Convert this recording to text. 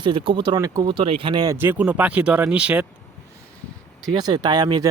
যে কবুতর, অনেক কবুতর, এখানে যে কোনো পাখি ধরা নিষেধ, ঠিক আছে? তাই আমি যে